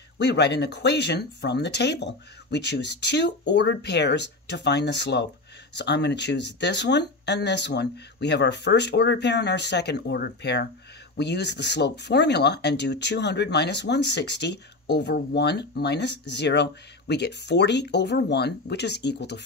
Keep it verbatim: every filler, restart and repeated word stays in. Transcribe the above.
We write an equation from the table. We choose two ordered pairs to find the slope. So I'm going to choose this one and this one. We have our first ordered pair and our second ordered pair. We use the slope formula and do two hundred minus one sixty over one minus zero. We get forty over one, which is equal to